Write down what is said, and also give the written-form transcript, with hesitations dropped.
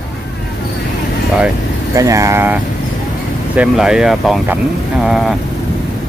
Rồi cả nhà xem lại toàn cảnh.